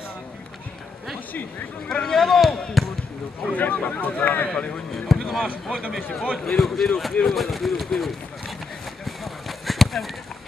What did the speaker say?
První levou! Tomáš, pojď tam ještě, pojď! Klidu, klidu, klidu, klidu, klidu.